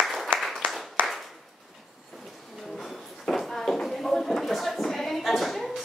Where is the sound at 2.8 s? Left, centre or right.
Centre.